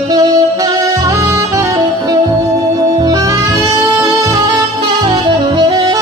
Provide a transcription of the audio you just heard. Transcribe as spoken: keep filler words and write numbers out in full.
(no speech)